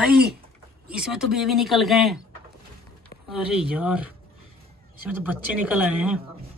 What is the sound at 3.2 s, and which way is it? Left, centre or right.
Speech, centre.